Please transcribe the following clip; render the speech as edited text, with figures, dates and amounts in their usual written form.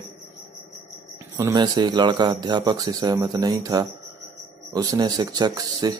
उनमें से एक लड़का अध्यापक से सहमत नहीं था। उसने शिक्षक से।